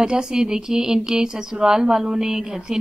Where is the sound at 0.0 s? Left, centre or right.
Centre.